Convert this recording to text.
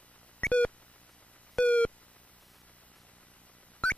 (no speech)